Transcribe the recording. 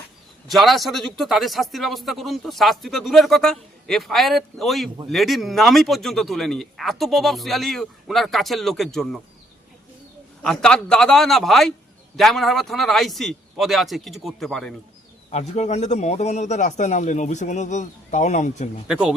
যারা সাথে যুক্ত তাদের শাস্তির ব্যবস্থা করুন তো। শাস্তি তো দূরের কথা, এফআইআর ওই লেডির নামই পর্যন্ত তুলে নি। এত প্রভাবশালী ওনার কাছের লোকের জন্য। আর তার দাদা না ভাই ডায়মন্ড হারবার থানার আইসি পদে আছে, কিছু করতে পারেনি। আরজিকর কাণ্ডে তো মমতা বন্দ্যোপাধ্যায় রাস্তায় নামলেন, অভিষেক বন্দ্যোপাধ্যায় তাও নামছেন না। দেখো।